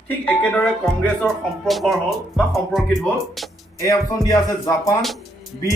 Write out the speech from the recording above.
ঠিক একেদৰে কংগ্ৰেছৰ সম্পৰ্কৰ হ'ল বা সম্পৰ্কিত হ'ল। এই অপশ্যন দিয়া আছে জাপান, বি।